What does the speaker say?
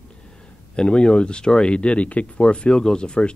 And you know the story he did. He kicked 4 field goals the first